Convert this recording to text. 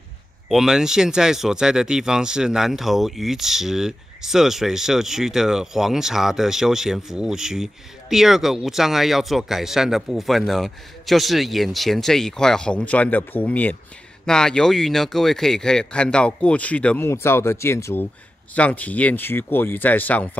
我们现在所在的地方是南投鱼池涉水社区的黄茶的休闲服务区。第二个无障碍要做改善的部分呢，就是眼前这一块红砖的铺面。那由于呢，各位可以看到过去的木造的建筑，让体验区过于在上方。